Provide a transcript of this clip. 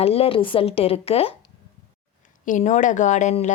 நல்ல ரிசல்ட் இருக்குது. என்னோடய கார்டனில்.